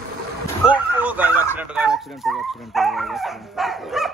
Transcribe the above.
ओ guys, accident guys, accident हो गया, accident हो गया, एक्सीडेंट।